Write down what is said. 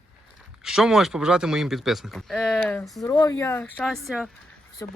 Що можеш побажати моїм підписникам? Здоров'я, щастя, все.